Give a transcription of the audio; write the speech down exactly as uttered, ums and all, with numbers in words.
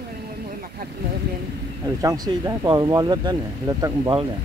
មួយមួយមកខាត់មើលមាន ហើយចង់ស៊ីដែរបើមកលិតហ្នឹងលិតទឹកអំបិលនេះ។